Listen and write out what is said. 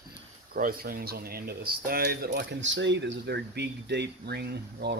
Growth rings on the end of the stave that I can see. There's a very big, deep ring right